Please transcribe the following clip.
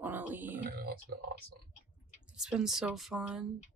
Want to leave. I know, it's been awesome. It's been so fun.